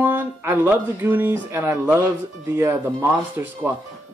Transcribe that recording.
I love the Goonies and I love the Monster Squad.